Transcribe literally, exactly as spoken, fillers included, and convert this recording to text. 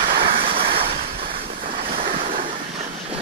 (no speech)